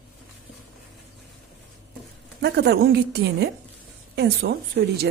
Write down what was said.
Ne kadar un gittiğini en son söyleyeceğiz.